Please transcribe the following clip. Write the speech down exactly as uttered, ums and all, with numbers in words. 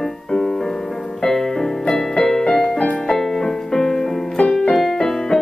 (no speech)